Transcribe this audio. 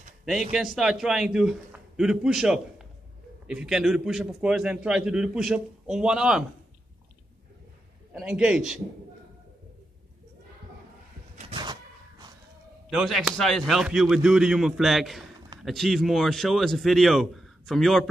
Then you can start trying to do the push-up. If you can do the push-up, of course, then try to do the push-up on one arm and engage. Those exercises help you with Do the Human Flag, achieve more. Show us a video from your